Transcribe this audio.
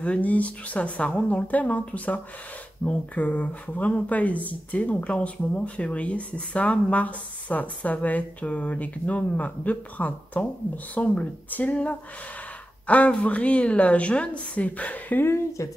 Venise, tout ça, ça rentre dans le thème, hein, tout ça. Donc, faut vraiment pas hésiter. Donc là, en ce moment, février, c'est ça. Mars, ça va être les gnomes de printemps, me semble-t-il. Avril, je ne sais plus. Il y a